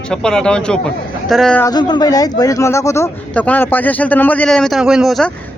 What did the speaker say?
565854. तर अजून पण बैल आहेत, बैल तुम्हाला दाखवतो. तर कोणाला पाहिजे असेल तर नंबर दिलेला आहे मित्रांनो गोविंद भाऊचा.